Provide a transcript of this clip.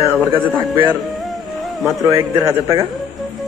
আমার কাছে থাকবে আর মাত্র 1-1.5 হাজার টাকা।